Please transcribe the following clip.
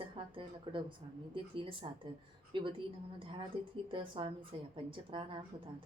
हात लकडो स्वामी देतील साथ. विभूती नमन ध्यान देतीत स्वामी सया पंचप्राणामृतात.